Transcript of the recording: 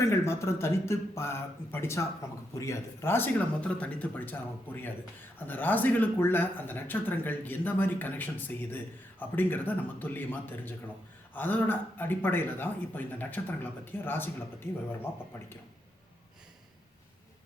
நட்சத்திரங்கள் மாத்திரம் தனித்து படித்தா நமக்கு புரியாது. ராசிகளை மாத்திரம் தனித்து படித்தா நமக்கு புரியாது. அந்த ராசிகளுக்குள்ள அந்த நட்சத்திரங்கள் எந்த மாதிரி கனெக்ஷன் செய்யுது அப்படிங்கிறத நம்ம துல்லியமாக தெரிஞ்சுக்கணும். அதோட அடிப்படையில் தான் இப்போ இந்த நட்சத்திரங்களை பற்றியும் ராசிகளை பற்றியும் விவரமாக இப்போ படிக்கிறோம்.